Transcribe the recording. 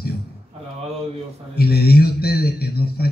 Alabado Dios. Y le dije a ustedes que no falta.